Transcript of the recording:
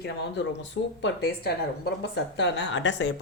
நம்ம வந்து ரொம்ப சூப்பர் டேஸ்ட்டான ரொம்ப ரொம்ப சத்தான அடை செய்ய.